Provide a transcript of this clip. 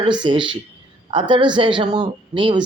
శేషి, అతడు శేషము, నీవు.